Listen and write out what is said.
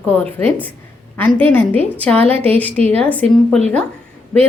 Friends. అంతేనండి, చాలా టేస్టీగా సింపుల్గా.